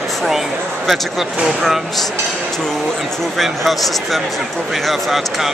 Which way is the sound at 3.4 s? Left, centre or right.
Centre.